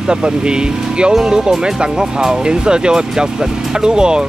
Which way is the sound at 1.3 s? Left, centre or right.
Right.